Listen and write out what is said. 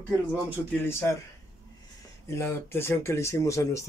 Que los vamos a utilizar en la adaptación que le hicimos a nuestro.